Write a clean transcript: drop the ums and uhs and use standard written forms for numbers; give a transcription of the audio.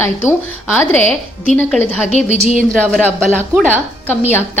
ಆಯಿತು. ಆದರೆ ದಿನ ಕಳೆದ ಹಾಗೆ ವಿಜಯೇಂದ್ರ ಅವರ ಬಲ ಕೂಡ ಕಮ್ಮಿ ಆಗ್ತಾ.